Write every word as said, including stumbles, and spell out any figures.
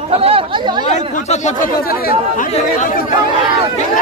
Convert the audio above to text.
Photo photo.